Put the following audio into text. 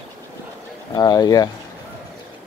Yeah.